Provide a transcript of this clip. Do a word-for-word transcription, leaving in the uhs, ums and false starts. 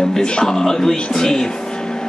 His ugly teeth.